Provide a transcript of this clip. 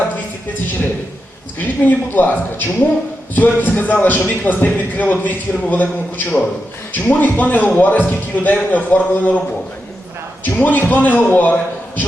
200 тисяч гривень. Скажіть мені, будь ласка, чому сьогодні сказали, що "Вікна Стиль" відкрило дві фірми у Великому Кучурові? Чому ніхто не говорить, скільки людей вони оформили на роботу? Чому ніхто не говорить, що